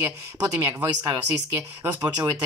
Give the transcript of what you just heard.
Po tym jak wojska rosyjskie rozpoczęły